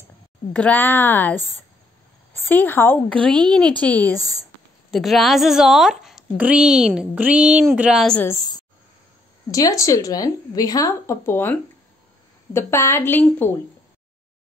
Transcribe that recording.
Grass. See how green it is. The grasses are green, green grasses. Dear children, we have a poem, The Paddling Pool.